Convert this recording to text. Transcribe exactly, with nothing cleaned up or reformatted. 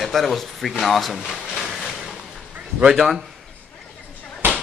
I thought it was freaking awesome. Right, John?